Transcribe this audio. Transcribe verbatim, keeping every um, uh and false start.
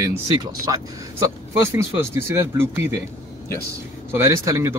C-Class. Right. So first things first, do you see that blue P there? Yes. So that is telling you the